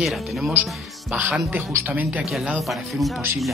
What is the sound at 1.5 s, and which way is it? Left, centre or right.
Speech, right.